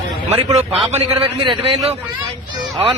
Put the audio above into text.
మరి ఇప్పుడు పాపని ఇక్కడ పెట్టి మీరు ఎటు పోయిండ్రు? అవునా?